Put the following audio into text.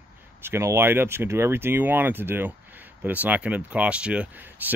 It's going to light up. It's going to do everything you want it to do, but it's not going to cost you